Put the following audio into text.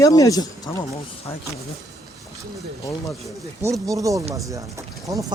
Yanmayacak. Tamam olsun, sakin ol. Olmaz yani. Burada olmaz yani. Konu.